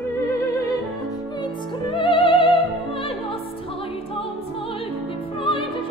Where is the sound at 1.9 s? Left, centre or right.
Centre.